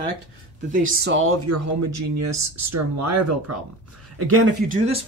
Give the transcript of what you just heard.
That they solve your homogeneous Sturm Liouville problem. Again, if you do this